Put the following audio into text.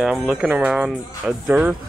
I'm looking around, a dearth